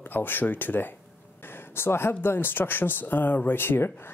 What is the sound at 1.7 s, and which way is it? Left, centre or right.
Speech, left.